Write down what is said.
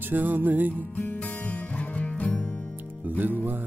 Tell me, little white.